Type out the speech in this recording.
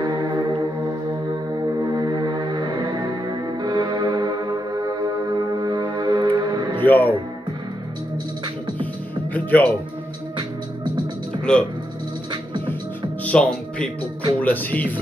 Yo. Yo. Look. Some people call us heathen.